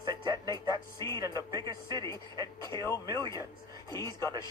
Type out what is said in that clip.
To detonate that seed in the biggest city and kill millions. He's gonna